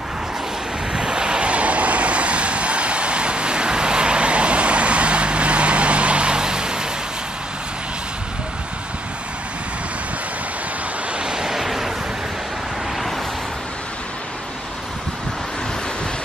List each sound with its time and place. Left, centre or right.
0.9 s vehicle: right
11.1 s vehicle: centre
11.6 s a sound: centre